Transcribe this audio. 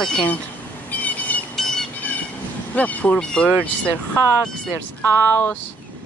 Looking. The poor birds, their hawks, there's owls.